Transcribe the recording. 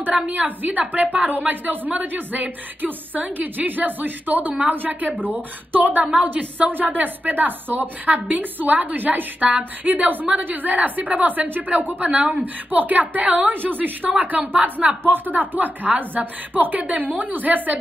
A minha vida preparou, mas Deus manda dizer que o sangue de Jesus todo mal já quebrou, toda maldição já despedaçou, abençoado já está. E Deus manda dizer assim para você: não te preocupa não, porque até anjos estão acampados na porta da tua casa, porque demônios receberam.